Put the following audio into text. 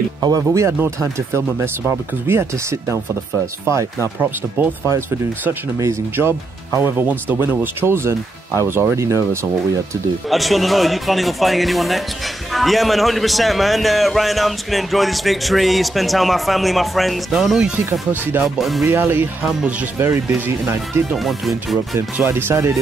However, we had no time to film a mess about because we had to sit down for the first fight. Now, props to both fighters for doing such an amazing job. However, once the winner was chosen, I was already nervous on what we had to do. I just want to know, are you planning on fighting anyone next? Yeah, man, 100%, man. Right now, I'm just going to enjoy this victory, spend time with my family, my friends. Now, I know you think I pussied out, but in reality, Ham was just very busy and I did not want to interrupt him, so I decided it